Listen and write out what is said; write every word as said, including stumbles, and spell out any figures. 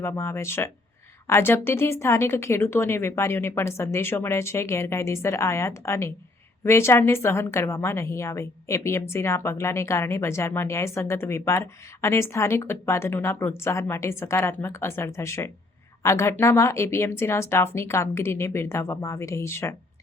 લેવામાં આવે છે. આ જપ્તીથી સ્થાનિક ખેડૂતો અને વેપારીઓને પણ સંદેશો મળે છે, ગેરકાયદેસર આયાત અને વેચાણને સહન કરવામાં નહીં આવે. એપીએમસીના આ પગલાંને કારણે બજારમાં ન્યાયસંગત વેપાર અને સ્થાનિક ઉત્પાદનોના પ્રોત્સાહન માટે સકારાત્મક અસર થશે. આ ઘટનામાં એપીએમસીના સ્ટાફની કામગીરીને બિરદાવવામાં આવી રહી છે.